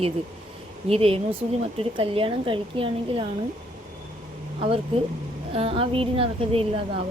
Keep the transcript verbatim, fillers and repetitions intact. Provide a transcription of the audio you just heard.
ഈ രേണു സുധി മറ്റൊരു കല്യാണം കഴിക്കുകയാണെങ്കിലാണ് അവർക്ക് ആ വീടിന് അർഹതയില്ലാതാവുന്നത്.